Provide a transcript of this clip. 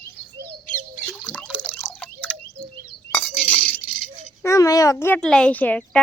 આમાં એવા કેટલાય છે.